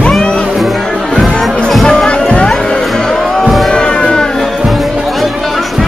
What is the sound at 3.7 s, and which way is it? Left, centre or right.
Music, centre.